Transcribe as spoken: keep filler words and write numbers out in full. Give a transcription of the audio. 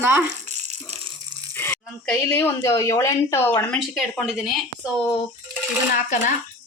ನನ್ನ ಕೈಲಿ ಒಂದು ಏಳೆಂಟು ಒಣಮೆಣ್ಸಿನ್ಕಾಯಿ ಇಟ್ಕೊಂಡಿದ್ದೀನಿ. ಸೊ ಇದನ್ನ ಹಾಕೋಣ.